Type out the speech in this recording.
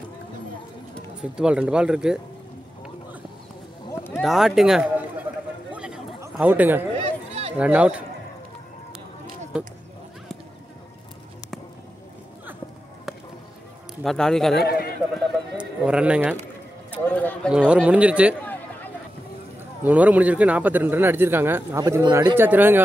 Fifth பால் 2 பால் இருக்குது. டாட்டுங்க, அவுட்டுங்க, run out. Dot ஆடிருக்காரு, ஒரு ரன்னுங்க. 3 over முடிஞ்சிருச்சு. 3 ஓவர் முடிஞ்சிருக்கு. 42 ரன் அடிச்சிருக்காங்க. 43 அடித்தா திருவங்க.